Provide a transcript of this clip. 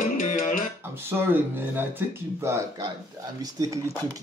I'm sorry, man. I take you back. I mistakenly took.